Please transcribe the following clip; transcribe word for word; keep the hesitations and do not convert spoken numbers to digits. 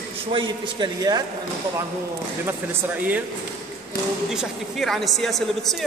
شوية إشكاليات، لأنه طبعا هو بيمثل إسرائيل، وبديش أحكي كثير عن السياسة اللي بتصير.